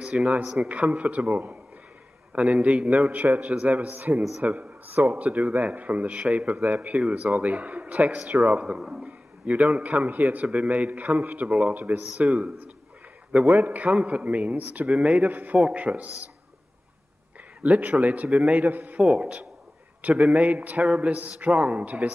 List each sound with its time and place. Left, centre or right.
0.0 s a man's voice: centre
8.7 s a man's voice: centre
9.0 s a man's voice: right
17.6 s a man's voice: right
18.6 s a man's voice: right
18.9 s a man's voice: centre